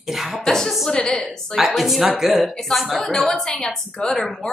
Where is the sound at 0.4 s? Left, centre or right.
Centre.